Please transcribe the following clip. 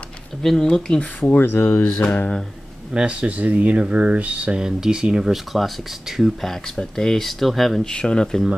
I've been looking for those Masters of the Universe and DC Universe Classics 2-packs, but they still haven't shown up in